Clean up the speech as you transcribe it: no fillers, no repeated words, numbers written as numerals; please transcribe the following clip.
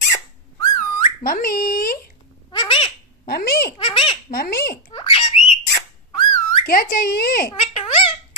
Mummy mummy mummy, क्या चाहिए?